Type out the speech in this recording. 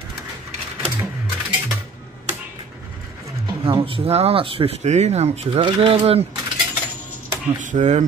How much is that? Oh, that's 15. How much is that, Gerben? That's same.